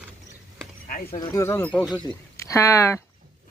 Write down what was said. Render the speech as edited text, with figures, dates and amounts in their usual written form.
काय सगळं दिवस अजून पाऊसच आहे. हा.